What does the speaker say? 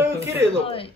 うけれども。